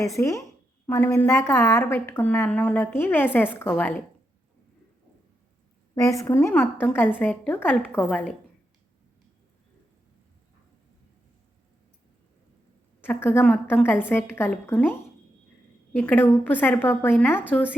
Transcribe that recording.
వేసి మనం ఇందాక ఆరబెట్టుకున్న అన్నంలోకి వేసేసుకోవాలి. వేసుకుని మొత్తం కలిసేట్టు కలుపుకోవాలి. చక్కగా మొత్తం కలిసేట్టు కలుపుకుని ఇక్కడ ఉప్పు సరిపోకపోయినా చూసి.